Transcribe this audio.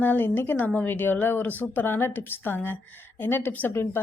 இன்றைக்கி நம்ம வீடியோவில் ஒரு சூப்பரான டிப்ஸ் தாங்க. என்ன டிப்ஸ் அப்படின்னு.